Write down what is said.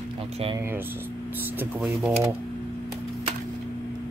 Okay, here's the stick label.